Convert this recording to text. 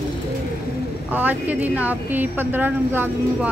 आज के दिन आपकी 15 रमज़ान मुबारक।